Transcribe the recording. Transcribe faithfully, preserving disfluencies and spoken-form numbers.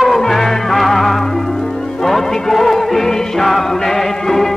Mena, Oti kupi shapulettu.